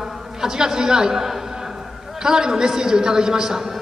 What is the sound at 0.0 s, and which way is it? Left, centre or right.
A man's voice, centre.